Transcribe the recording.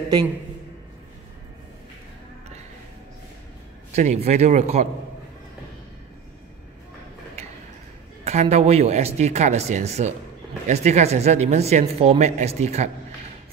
Setting，这里 video record，看到会有 SD 卡的显示，SD 卡显示，你们先 format SD 卡。